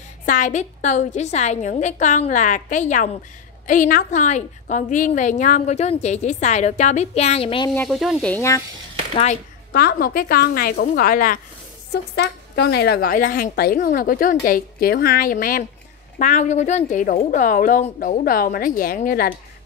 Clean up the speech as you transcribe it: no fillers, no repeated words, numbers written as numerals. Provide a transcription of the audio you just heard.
Xài bếp từ chỉ xài những cái con là cái dòng inox thôi, còn riêng về nhôm cô chú anh chị chỉ xài được cho bếp ga giùm em nha cô chú anh chị nha. Rồi có một cái con này cũng gọi là xuất sắc, con này là gọi là hàng tiễn luôn nè cô chú anh chị, 1,2 triệu giùm em, bao cho cô chú anh chị đủ đồ luôn, đủ đồ mà nó dạng như là.